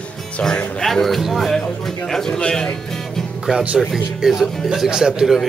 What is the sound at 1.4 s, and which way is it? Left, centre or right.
Music, centre.